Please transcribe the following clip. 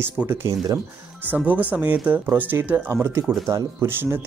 Spot കേന്ദ്രം. സംഭോഗ സമയത്ത് prostate അമർത്തി കൊടുത്താൽ പുരുഷന്.